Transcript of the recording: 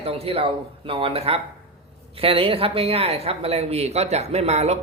ตรงที่เรานอนนะครับ แค่นี้นะครับง่ายๆครับแมลงหวี่ก็จะไม่มารบ